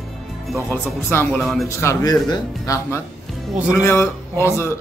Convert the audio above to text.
Xudo xohlasa xursand bo'laman deb chiqarib berdi. Rahmat. Buni men hozir.